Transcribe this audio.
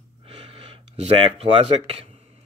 Zach Plesac.